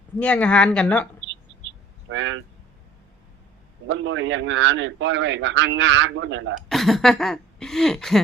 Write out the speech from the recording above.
แย่งอาหารกันเนาะ แม่น มันบ่ได้แย่งอาหารนี่ ปล่อยไว้ก็หางงาหักหมดนั่นล่ะ